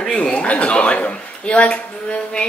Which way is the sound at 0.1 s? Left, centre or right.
Left.